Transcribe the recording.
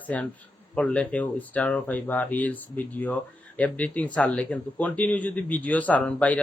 Send করলে কেউ স্টারও পাইবা, reels video everything ছাড়লে। কিন্তু কন্টিনিউ যদি ভিডিও ছাড়ইন, ভাইরাল।